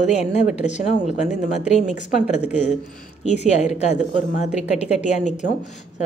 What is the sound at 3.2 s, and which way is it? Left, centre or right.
A woman's voice, left.